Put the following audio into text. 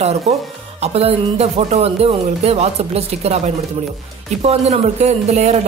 இருக்கும். அப்போ தான் இந்த ஃபோட்டோ வந்து உங்களுக்கு வாட்ஸ்அப்பில் ஸ்டிக்கராக பயன்படுத்த முடியும். இப்போ வந்து நம்மளுக்கு இந்த லேயரை